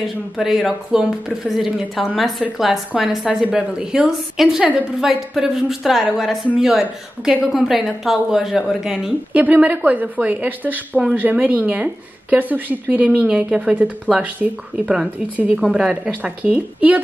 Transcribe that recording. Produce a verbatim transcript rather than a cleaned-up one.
Mesmo para ir ao Colombo para fazer a minha tal masterclass com a Anastasia Beverly Hills. Entretanto, aproveito para vos mostrar agora assim melhor o que é que eu comprei na tal loja Organi. E a primeira coisa foi esta esponja marinha. Quero substituir a minha, que é feita de plástico, e pronto, e decidi comprar esta aqui. E outra